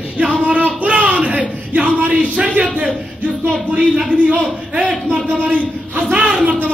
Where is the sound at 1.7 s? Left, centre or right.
Right.